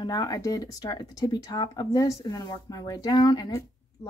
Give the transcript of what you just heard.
Now I did start at the tippy top of this and then work my way down, and it